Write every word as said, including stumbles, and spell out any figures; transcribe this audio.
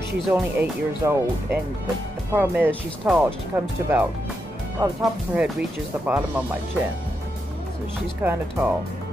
She's only eight years old, and the, the problem is she's tall. She comes to about, well, the top of her head reaches the bottom of my chin. So she's kind of tall.